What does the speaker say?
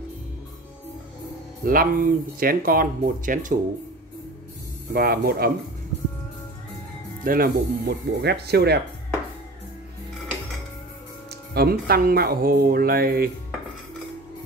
5 chén con, một chén chủ và một ấm. Đây là một bộ ghép siêu đẹp. Ấm tăng mạo hồ này.